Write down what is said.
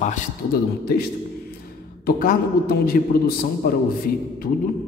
Parte toda de um texto. Tocar no botão de reprodução para ouvir tudo.